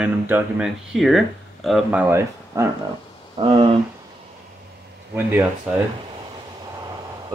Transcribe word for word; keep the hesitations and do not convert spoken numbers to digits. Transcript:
Random document here of my life. I don't know. Um, windy outside.